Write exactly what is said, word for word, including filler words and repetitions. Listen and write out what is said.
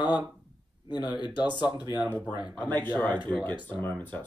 You know, it does something to the animal brain. I make sure I do get some moments outside.